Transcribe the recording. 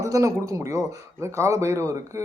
அதுதானே கொடுக்க முடியும். அதாவது கால பைரவருக்கு.